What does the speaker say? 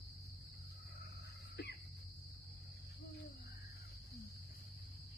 (no speech)